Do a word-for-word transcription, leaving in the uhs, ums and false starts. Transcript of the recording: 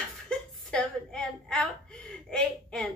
Seven and out, eight and